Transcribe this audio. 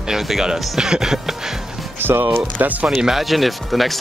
And they got us. So that's funny. Imagine if the next